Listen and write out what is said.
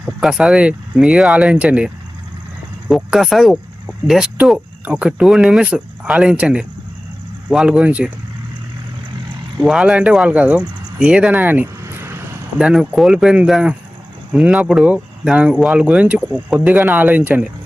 ఒక్కసారి మీరు ఆలోచించండి. ఒక్కసారి జస్ట్ ఒక 2 నిమిషాలు ఆలోచించండి వాళ్ళ గురించి. వాళ్ళంటే వాళ్ళు కాదు, ఏదైనా కానీ దాన్ని కోల్పోయిన ఉన్నప్పుడు వాళ్ళ గురించి కొద్దిగానే ఆలోచించండి.